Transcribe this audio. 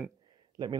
Let me